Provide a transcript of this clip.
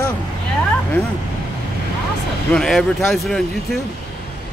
Yeah? Yeah. Awesome. You want to advertise it on YouTube?